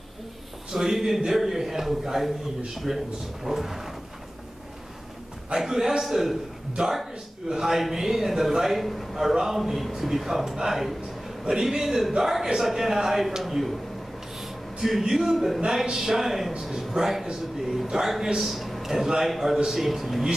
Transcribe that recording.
So even there your hand will guide me and your strength will support me. I could ask the darkness to hide me and the light around me to become night, but even in the darkness I cannot hide from you. To you the night shines as bright as the day. Darkness and light are the same to you. You